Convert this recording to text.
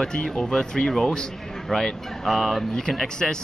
Over 3 rows, right? You can access